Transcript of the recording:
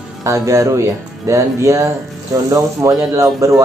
Agaru ya. Dan dia condong semuanya adalah berwarna.